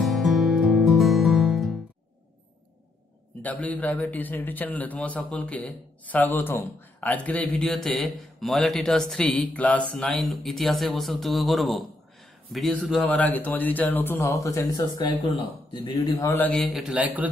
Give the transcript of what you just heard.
W private tuition YouTube চ্যানেলে তোমার সকলকে স্বাগতম। আজকের এই ভিডিওতে ময়লা টিটাস 3 ক্লাস 9 ইতিহাসে প্রশ্ন উত্তর করব। ভিডিও শুরু হওয়ার আগে তোমার যদি চ্যানেল নতুন হও তো চ্যানেল সাবস্ক্রাইব করে নাও, যদি ভিডিওটি ভালো লাগে একটি লাইক করে।